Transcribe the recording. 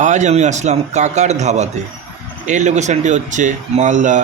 আজ আমি আসলাম কাকার ধাবাতে। এর লোকেশানটি হচ্ছে মালদা।